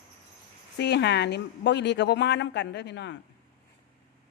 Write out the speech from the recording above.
45นี่บ่อีหลีกับบ่มานำกันเด้อพี่น้อง